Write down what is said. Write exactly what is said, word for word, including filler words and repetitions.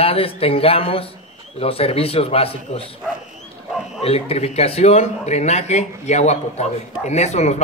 Tengamos los servicios básicos: electrificación, drenaje y agua potable. En eso nos